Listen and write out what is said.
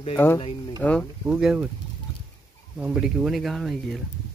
ඔව් ඔව් ඌ ගැහුවේ. මම උඹට කිව්වනේ ගහනවයි කියලා.